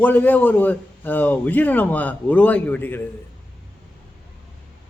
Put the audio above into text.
போலவே ஒரு உயிரினம் உருவாகி விடுகிறது.